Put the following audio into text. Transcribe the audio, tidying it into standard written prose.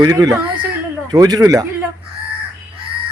ചോദിച്ചിട്ടില്ല. ആവശ്യമില്ലല്ലോ. ചോദിച്ചിട്ടില്ല. ഇല്ല.